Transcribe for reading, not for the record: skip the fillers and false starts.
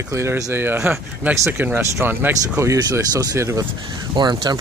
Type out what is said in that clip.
There's a Mexican restaurant. Mexico usually associated with warm temperatures.